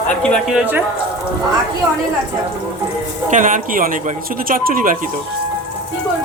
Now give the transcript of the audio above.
আর কি বাকি রয়েছে? বাকি অনেক আছে এখন। কেন, আর কি অনেক বাকি? শুধু চচ্চড়ি বাকি তো। কি করবি?